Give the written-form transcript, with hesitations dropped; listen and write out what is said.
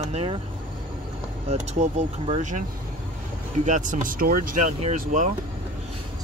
There, a 12-volt conversion. You got some storage down here as well.